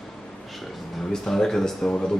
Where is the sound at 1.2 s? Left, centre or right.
Centre.